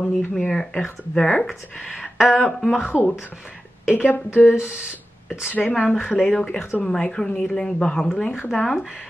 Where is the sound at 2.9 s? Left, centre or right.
Centre.